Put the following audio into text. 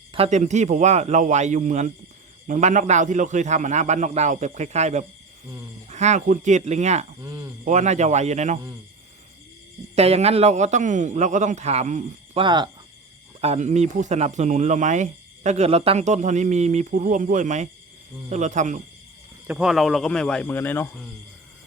ถ้าเต็มที่ผมว่าเราไหวอยู่เหมือนบ้านนอกดาวน์ที่เราเคยทำอะนะบ้านนอกดาวน์แบบคล้ายๆ แบบ 5 คูณ 7อะไรเงี้ย เพราะว่าน่าจะไหวอยู่นะเนาะ แต่อย่างนั้นเราก็ต้องถามว่ามีผู้สนับสนุนเราไหมถ้าเกิดเราตั้งต้นเท่านี้มีผู้ร่วมด้วยไหม ถ้าเราทำเฉพาะเราเราก็ไม่ไหวเหมือนกันเลยเนาะ อืม